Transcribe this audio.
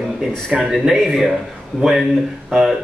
In Scandinavia, when